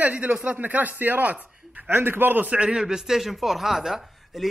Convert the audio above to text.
الجديدة اللي وصلتنا كراش سيارات. عندك برضو سعر هنا البلاي ستيشن 4 هذا اللي.